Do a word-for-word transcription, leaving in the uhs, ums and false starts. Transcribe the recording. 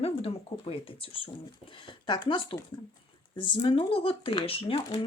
Ми будемо купити цю суму. Так, наступне. З минулого тижня у